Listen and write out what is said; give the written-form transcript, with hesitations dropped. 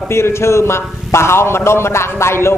ទៀលឈើមកប្រហោងម្ដុំមកដាក់ដៃលោក។